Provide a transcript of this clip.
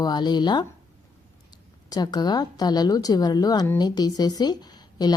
ఇలా చక్కగా తలలు చివరలు అన్నీ తీసేసి ఇలా.